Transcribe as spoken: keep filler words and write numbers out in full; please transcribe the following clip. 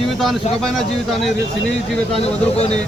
జీవితాన్ని, సుఖమైన జీవితాన్ని, సినీ జీవితాన్ని వదులుకొని.